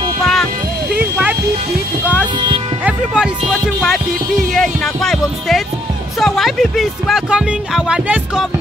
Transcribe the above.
YPP, because everybody is voting YPP here in Akwa Ibom State. So YPP is welcoming our next governor.